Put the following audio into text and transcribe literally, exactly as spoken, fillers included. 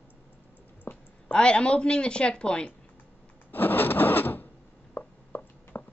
Alright, I'm opening the checkpoint.